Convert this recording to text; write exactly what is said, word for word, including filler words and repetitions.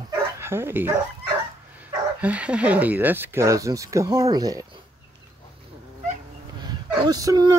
Hey. Hey, that's Cousin Scarlett. What's the matter?